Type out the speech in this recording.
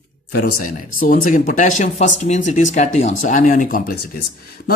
Ferrocyanide. So once again, potassium first means it is cation, so anionic complex it is. Now